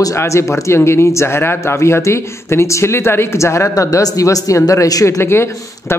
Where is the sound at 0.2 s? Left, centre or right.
Left.